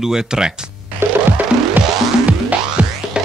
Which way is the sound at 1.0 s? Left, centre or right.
Right.